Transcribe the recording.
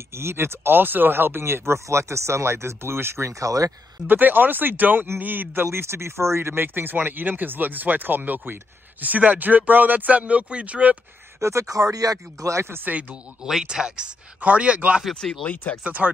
Eat. It's also helping it reflect the sunlight, this bluish green color. But they honestly don't need the leaves to be furry to make things want to eat them, because look, this is why it's called milkweed. You see that drip, bro? That's that milkweed drip. That's a cardiac glyphosate latex. Cardiac glyphosate latex. That's hard.